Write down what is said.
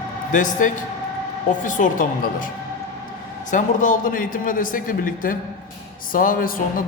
Destek ofis ortamındadır. Sen burada aldığın eğitim ve destekle birlikte sağ ve soluna.